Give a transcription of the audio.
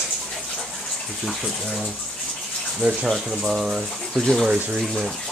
Which we put down. They're talking about, I forget where I was reading it.